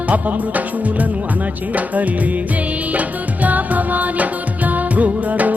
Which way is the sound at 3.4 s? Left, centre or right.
Right.